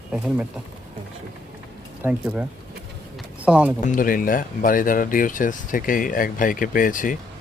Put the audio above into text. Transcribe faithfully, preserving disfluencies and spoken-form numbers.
হেলমেটটা। Thank you ভাইয়া। সালাম আলাইকুম। আলহামদুলিল্লাহ, বারিধারা ডিওএইচএস থেকেই এক ভাইকে পেয়েছি।